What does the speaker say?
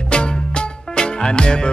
I never.